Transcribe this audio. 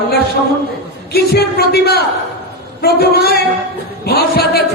বাংলার সম্বন্ধে কিসের প্রতিবাদ? প্রথমে ভাষাটা।